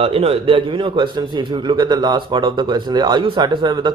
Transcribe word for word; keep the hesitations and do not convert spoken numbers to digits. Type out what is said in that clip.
Uh, you know, they are giving you a question. See, if you look at the last part of the question, they are you satisfied with the